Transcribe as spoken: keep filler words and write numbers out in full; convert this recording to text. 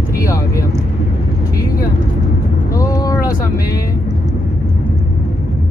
Three आ गया, ठीक है। थोड़ा सा मैं।